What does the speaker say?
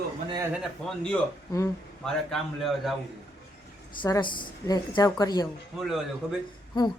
મને છે ને ફોન દ્યો. મારે કામ લેવા જવું છે. સરસ, લે જાવ, કરી આવું. હું લેવા જાઉં ખબર? હું?